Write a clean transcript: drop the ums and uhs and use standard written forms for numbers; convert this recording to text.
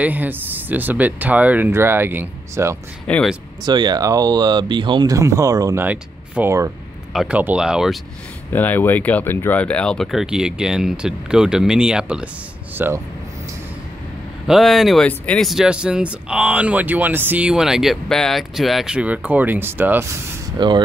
It's just a bit tired and dragging. So anyways, so yeah, I'll be home tomorrow night for a couple hours. Then I wake up and drive to Albuquerque again to go to Minneapolis. So anyways, any suggestions on what you want to see when I get back to actually recording stuff, or